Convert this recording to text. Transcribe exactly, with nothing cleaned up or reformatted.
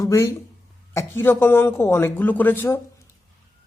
পূর্বেই একই রকম অঙ্ক অনেকগুলো করেছো।